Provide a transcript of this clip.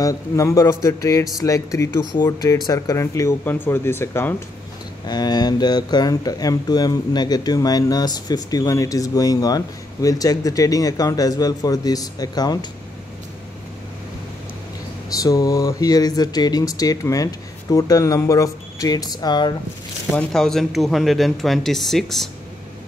Number of the trades, like 3 to 4 trades are currently open for this account, and current M2M negative minus 51 it is going on. We'll check the trading account as well for this account. So here is the trading statement. Total number of trades are 1226.